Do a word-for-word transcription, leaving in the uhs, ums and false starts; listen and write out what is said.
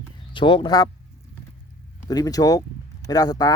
โช้คนะครับ ตัวนี้เป็นโช้คเวลาสตาร์ท